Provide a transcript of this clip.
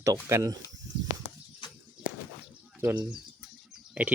ตกกัน ส่วน ไอท